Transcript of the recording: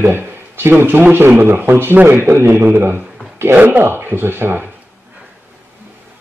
지금 주무시는 분들, 혼침하게 떨어진 분들은 깨어나 평소 생활.